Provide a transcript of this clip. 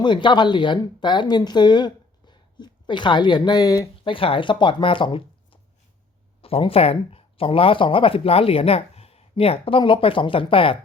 29,000 เหรียญแต่แอดมินซื้อ ไปขายเหรียญในไปขาย spot มา200,000 200 280 ล้านเหรียญเนี่ยก็ต้องลบไป208,000